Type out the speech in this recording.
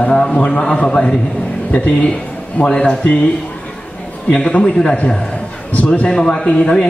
Mohon maaf Bapak Heri. Jadi mulai tadi yang ketemu itu saja. Sebelum saya mewakili, tapi yang